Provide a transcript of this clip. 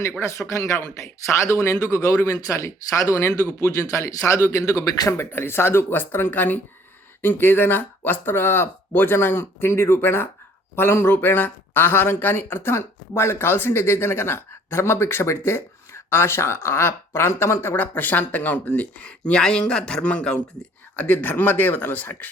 కూడా సుఖంగా ఉంటాయి. సాధువుని ఎందుకు గౌరవించాలి? సాధువుని ఎందుకు పూజించాలి? సాధువుకి ఎందుకు భిక్షం పెట్టాలి? సాధువుకు వస్త్రం కానీ ఇంకేదైనా వస్త్ర భోజనం తిండి రూపేణ ఫలం రూపేణ ఆహారం కానీ అర్థం వాళ్ళకి కావాల్సింది ఏదైనా కన్నా ధర్మభిక్ష పెడితే ఆ ప్రాంతమంతా కూడా ప్రశాంతంగా ఉంటుంది, న్యాయంగా ధర్మంగా ఉంటుంది. అది ధర్మదేవతల సాక్షి.